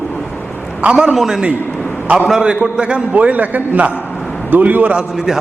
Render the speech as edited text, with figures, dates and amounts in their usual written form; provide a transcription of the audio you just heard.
আমার মনে নেই, আপনার রেকর্ড দেখান, বইয়ে লেখেন না, দলীয় রাজনীতি।